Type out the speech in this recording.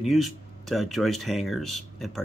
Use joist hangers and